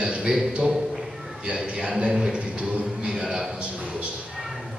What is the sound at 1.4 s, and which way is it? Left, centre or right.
Speech, right.